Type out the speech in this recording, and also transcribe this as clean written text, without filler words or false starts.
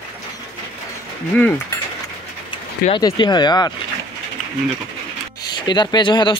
क्या टेस्टी है यार। देखो इधर पे जो है दोस्तों।